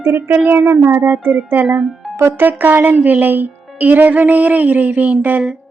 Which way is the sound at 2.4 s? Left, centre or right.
Right.